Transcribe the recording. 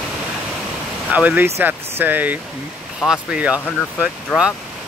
I would at least have to say possibly a 100-foot drop.